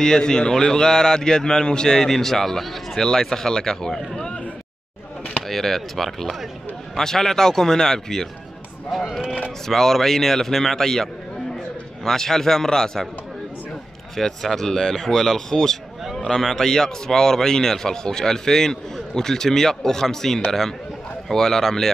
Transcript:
ياسين، واللي بغى راه تقاد مع المشاهدين ان شاء الله. سير الله يسخر لك أخويا. خيرات تبارك الله. مع شحال عطاوكم هنا عبد كبير؟ 47,000 اللي معطيه. مع شحال فيها من راس؟ فيها تسعة الحواله الخوت، راه معطيه 47,000 الخوت، 2350 درهم. حواله راه مليح.